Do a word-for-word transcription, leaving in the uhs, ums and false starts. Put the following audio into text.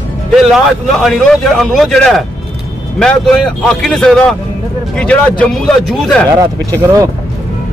एह् लास्ट तुं'दा अनुरोध अनुरोध जेह्ड़ा ऐ, मैं तुसें आखी नहीं सकदा कि जेह्ड़ा जम्मू दा यूथ ऐ। यार, हत्थ पिच्छे करो।